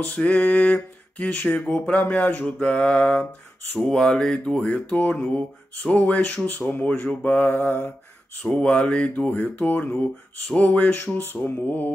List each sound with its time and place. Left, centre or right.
0.0 s speech: left
8.4 s speech: centre